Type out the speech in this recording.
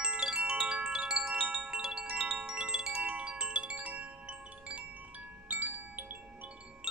(no speech)